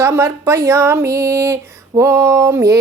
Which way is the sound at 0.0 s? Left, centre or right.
Right.